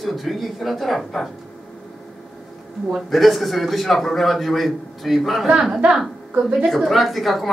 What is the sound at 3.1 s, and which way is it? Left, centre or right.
Speech, centre.